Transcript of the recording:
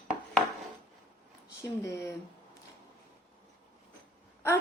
Şimdi.